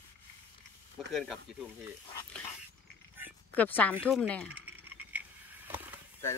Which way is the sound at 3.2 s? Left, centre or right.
Centre.